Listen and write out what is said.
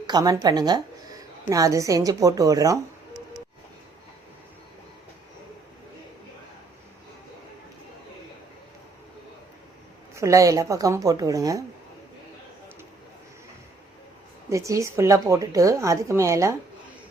Comment பண்ணுங்கள். நான் அது செஞ்சு போட்டு விடுறோம். ஃபுல்லாக எல்லா பக்கமும் போட்டு விடுங்க. இந்த சீஸ் ஃபுல்லாக போட்டுட்டு அதுக்கு மேலே